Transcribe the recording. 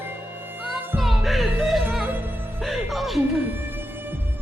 Anne.